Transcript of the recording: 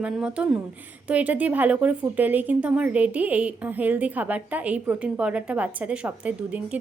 মতো নুন। তো এটা দিয়ে ভালো করে ফুটে এলেই কিন্তু আমার রেডি এই হেলদি খাবারটা। এই প্রোটিন পাউডারটা বাচ্চাদের সপ্তাহে দুদিন কি।